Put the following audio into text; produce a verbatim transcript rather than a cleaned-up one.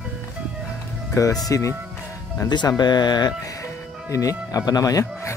Ke sini. Nanti sampai ini apa namanya?